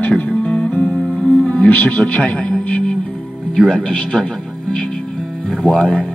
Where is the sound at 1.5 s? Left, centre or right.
Left.